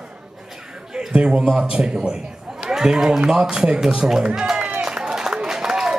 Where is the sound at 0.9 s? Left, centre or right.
Right.